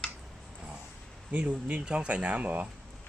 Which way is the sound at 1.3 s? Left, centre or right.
Right.